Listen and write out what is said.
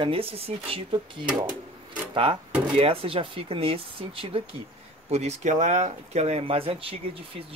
Nesse sentido aqui, ó, tá? E essa já fica nesse sentido aqui. Por isso que ela é mais antiga e difícil.